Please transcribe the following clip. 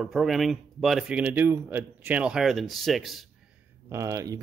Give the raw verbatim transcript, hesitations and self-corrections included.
Programming. But if you're gonna do a channel higher than six, uh, you've